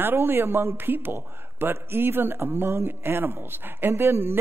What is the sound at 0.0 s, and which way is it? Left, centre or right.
A man's voice, right.